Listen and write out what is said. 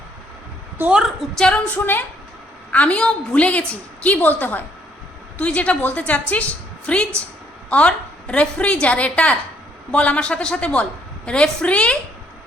তোর উচ্চারণ শুনে আমিও ভুলে গেছি কি বলতে হয়। তুই যেটা বলতে চাচ্ছিস, fridge or refrigerator, বল আমার সাথে সাথে বল, রেফ্রি।